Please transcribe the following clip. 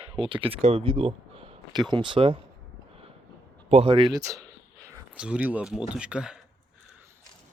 Ось таке цікаве відео. Тихом все. Погорілець. Згоріла обмоточка.